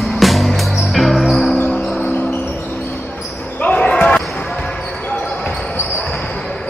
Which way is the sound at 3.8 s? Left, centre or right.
Left.